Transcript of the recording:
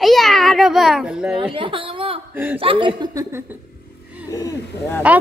Iya, ada, Bang. Liang mo. Sakit.